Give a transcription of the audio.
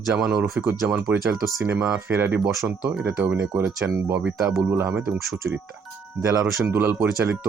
জামান ও রফিকুজ্জামান পরিচালিত সিনেমা ফেরারি বসন্ত, এটাতে অভিনয় করেছেন ববিতা, বুলবুল আহমেদ এবং সুচরিতা। দেলাওয়ার হোসেন দুলাল পরিচালিত